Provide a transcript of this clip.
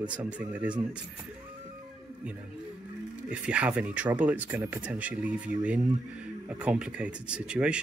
With something that isn't, you know, if you have any trouble, it's going to potentially leave you in a complicated situation.